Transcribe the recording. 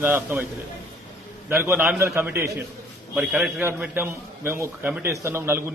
అర్థమవుతలేదు. దానికి ఒక నామినల్ కమిటీ వేసారు. మరి కలెక్టర్ గారు పెట్టాం, మేము ఒక కమిటీ ఇస్తున్నాం, నలుగురు.